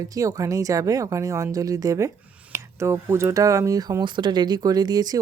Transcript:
কি, ওখানেই যাবে, ওখানেই অঞ্জলি দেবে। তো পুজোটা আমি সমস্তটা রেডি করে দিয়েছি।